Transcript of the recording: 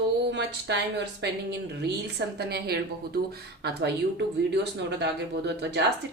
Much time you are spending in reels ಅಂತಲೇ ಹೇಳಬಹುದು, ಅಥವಾ ಯೂಟ್ಯೂಬ್ ವಿಡಿಯೋಸ್ ನೋಡೋದಾಗಿರ್ಬೋದು, ಅಥವಾ ಜಾಸ್ತಿ.